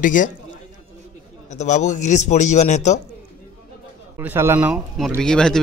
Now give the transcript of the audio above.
ଟିକେ, ତ ବାବୁକେ ଗ୍ରୀସ୍ ପଡ଼ିଯିବା ନାଇଁ ତ। ପଡ଼ି ସାରିଲାନ, ମୋର୍ ବିକି ଭାଇ।